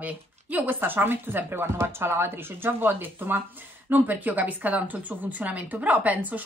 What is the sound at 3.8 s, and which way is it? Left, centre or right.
A woman's voice, right.